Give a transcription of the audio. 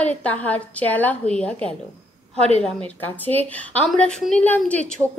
তাহার চেলা হইয়া গেল। হরেরামের কাছে আমরা শুনিলাম যে ছোকরা।